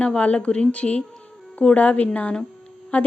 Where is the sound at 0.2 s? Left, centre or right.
Left.